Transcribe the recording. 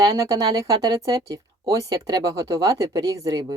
Вітаю на каналі Хата рецептів. Ось як треба готувати пиріг з рибою.